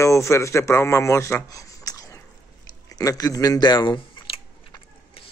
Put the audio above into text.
Oferecer para uma moça aqui de Mindelo.